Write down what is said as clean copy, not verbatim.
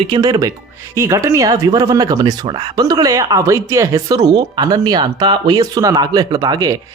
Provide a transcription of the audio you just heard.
ಇರಬೇಕು. ಈ ಘಟನೆಯ ವಿವರವನ್ನ ಗಮನಿಸೋಣ ಬಂಧುಗಳೇ. ಆ ವೈದ್ಯ ಹೆಸರು ಅನನ್ಯ ಅಂತ, ವಯಸ್ಸು ನಾನು ಆಗ್ಲೇ ಹೇಳಿದ ಹಾಗೆ.